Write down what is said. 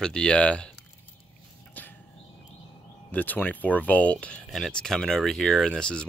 For the 24 volt, and it's coming over here, and this is